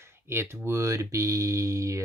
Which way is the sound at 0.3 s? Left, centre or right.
Right.